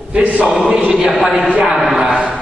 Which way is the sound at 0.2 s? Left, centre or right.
Right.